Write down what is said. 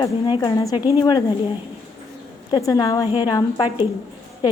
अभिनय करण्यासाठी निवड झाली आहे. त्याचं नाव आहे राम पाटील.